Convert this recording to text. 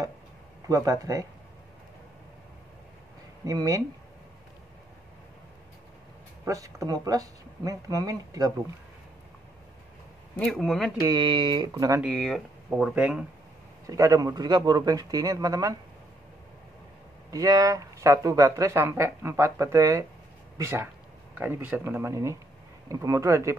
dua baterai. Ini min plus ketemu plus, min ketemu min, digabung. Ini umumnya digunakan di power bank. Jadi ada modul juga power bank seperti ini teman-teman. Dia satu baterai sampai 4 baterai bisa. Kayaknya bisa teman-teman ini. Info modul ada di